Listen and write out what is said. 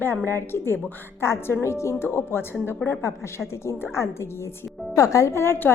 আমরা আর কি দেবো, তার জন্যই কিন্তু ও পছন্দ করে ওর পাপার সাথে কিন্তু আনতে গিয়েছি। সকালবেলার জল।